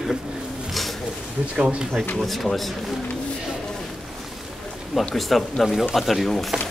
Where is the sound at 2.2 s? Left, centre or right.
Centre.